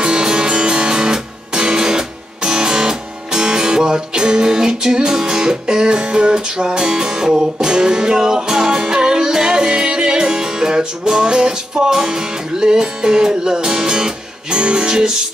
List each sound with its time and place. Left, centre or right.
0.0 s music: right